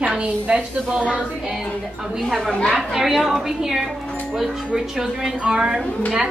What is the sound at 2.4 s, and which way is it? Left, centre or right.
Speech, centre.